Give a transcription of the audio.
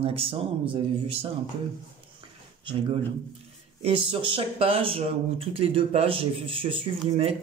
Accent, vous avez vu ça un peu? Je rigole. Et sur chaque page, ou toutes les deux pages, je suis venue mettre.